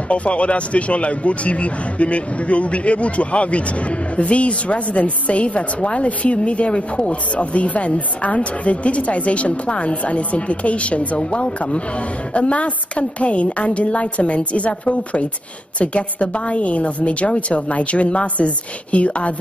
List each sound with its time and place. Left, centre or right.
0.1 s a man's voice: left